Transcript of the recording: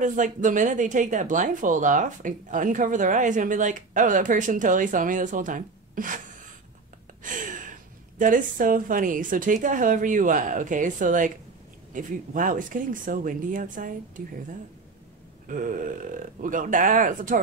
It's like the minute they take that blindfold off and uncover their eyes, you're gonna be like, oh, that person totally saw me this whole time. That is so funny. So take that however you want, okay? So like, if you, wow, it's getting so windy outside. Do you hear that? We'll go dance a